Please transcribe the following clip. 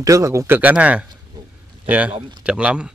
Trước là cũng cực anh ha. Yeah, chậm lắm.